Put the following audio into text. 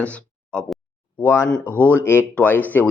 Of one whole egg twice a.